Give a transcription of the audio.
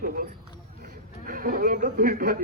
আর আমরা দুই ভাই।